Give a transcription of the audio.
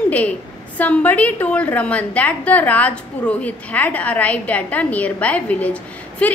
Day somebody told Raman that the Rajpurohit had arrived at a nearby village. फिर